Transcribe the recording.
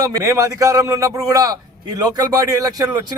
మేము అధికారంలో ఉన్నప్పుడు కూడా ఈ లోకల్ బాడీ ఎలక్షన్లు వచ్చిన.